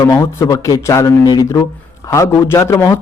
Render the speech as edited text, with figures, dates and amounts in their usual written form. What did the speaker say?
ಮಹೋತ್ಸವಕ್ಕೆ ಚಾಲನೆ ನೀಡಿದರು ಹಾಗೂ ಜಾತ್ರಾ.